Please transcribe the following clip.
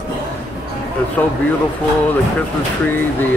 It's so beautiful, the Christmas tree, the